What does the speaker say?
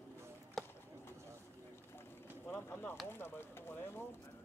When I'm not home that much, but when I am home,